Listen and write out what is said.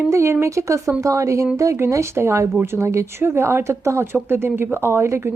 Şimdi 22 Kasım tarihinde Güneş de Yay burcuna geçiyor ve artık daha çok dediğim gibi aile günü.